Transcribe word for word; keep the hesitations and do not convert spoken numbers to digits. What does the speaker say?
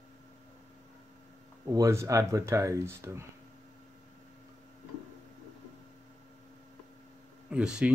was advertised. You see?